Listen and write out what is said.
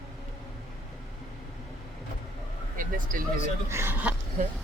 என்ன ஸ்டைல் இது?